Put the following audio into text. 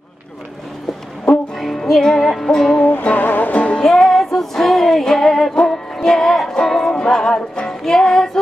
Bóg nie umarł, Jezus żyje, Bóg nie umarł, Jezus.